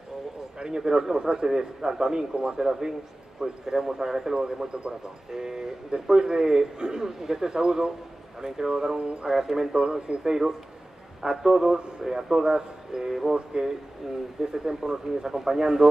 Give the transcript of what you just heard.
O cariño que nos demostrastedes tanto a min como a Serafín, pois queremos agradecelo de moito corazón. Despois deste saúdo, tamén quero dar un agradecimento sincero a todos, a todas vos que deste tempo nos viñes acompañando.